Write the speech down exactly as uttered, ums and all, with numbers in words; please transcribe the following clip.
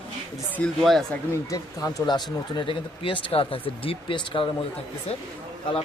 এই যে সিল দেওয়াই আছে, একদম ইনটেক থান চলে আসে নতুন। এটা কিন্তু পেস্ট কালার থাকছে, ডিপ পেস্ট কালারের মধ্যে থাকতেছে কালার।